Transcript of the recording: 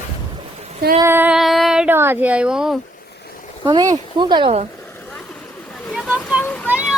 સાઈડમાંથી આવ્યો હું. મમ્મી, શું કરો છો? પપ્પા, હું.